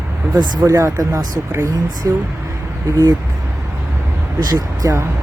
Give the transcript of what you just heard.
Визволяти нас, українців, від життя.